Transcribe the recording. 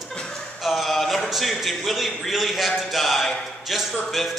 Number 2, did Willie really have to die just for Biff